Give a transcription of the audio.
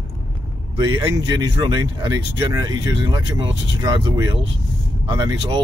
The engine is running and it's generated using electric motor to drive the wheels, and then it's all